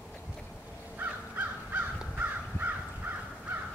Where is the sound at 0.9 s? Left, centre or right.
Right.